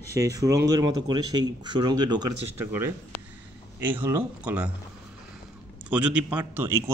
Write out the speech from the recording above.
সে সুড়ঙ্গের মতো করে সেই সুড়ঙ্গে ঢোকার চেষ্টা করে। এই হলো কলা। ও যদি পারতো এই।